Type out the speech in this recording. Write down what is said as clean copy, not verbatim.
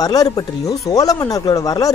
வரலாறு பற்றியும் சோழ மன்னர்களோட வரலாறு.